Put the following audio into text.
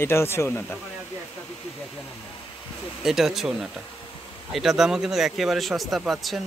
এটা হচ্ছে ওড়নাটা, এটা হচ্ছে ওড়নাটা। এটার দামও কিন্তু একেবারে সস্তা পাচ্ছেন।